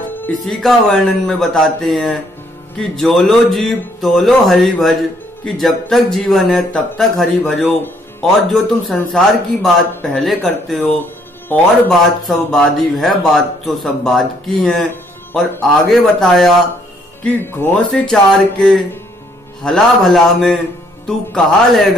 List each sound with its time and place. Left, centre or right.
0.3 s a man's voice: centre
11.4 s a man's voice: left
11.9 s a man's voice: centre
15.9 s a man's voice: centre
17.7 s a man's voice: centre